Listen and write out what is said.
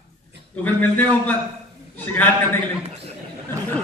तो फिर मिलते हैं ऊपर शिकायत करने के लिए।